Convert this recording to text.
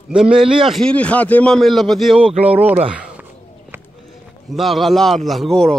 د میلې اخیری خاتمه مې له په دې وکړه وروره. دا غلار ده، ګوره.